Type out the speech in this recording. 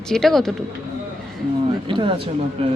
এটা কতটুকু? এটা আছে হলো আপনার।